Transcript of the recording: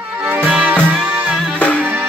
(no speech)